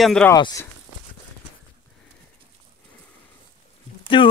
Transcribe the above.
Andras. Du.